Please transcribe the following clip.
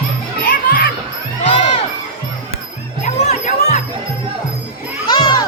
อย่าพูดอย่าพูด